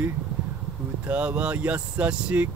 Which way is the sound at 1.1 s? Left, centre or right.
Centre.